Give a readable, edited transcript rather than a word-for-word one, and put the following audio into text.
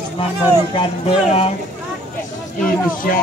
Memberikan doa, insya.